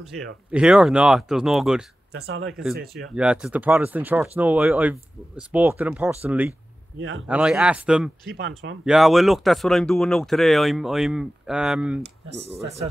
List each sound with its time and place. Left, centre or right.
0.5 s speech: centre
2.1 s speech: right
3.1 s speech: centre
7.0 s speech: right
7.2 s speech: centre
8.4 s speech: right
8.8 s speech: centre
12.0 s speech: right